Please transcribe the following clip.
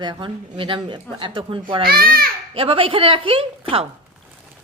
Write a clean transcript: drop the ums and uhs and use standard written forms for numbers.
এখন ম্যাডাম এতক্ষণ পড়াইলো। এ বাবা, এখানে রাখি, খাও।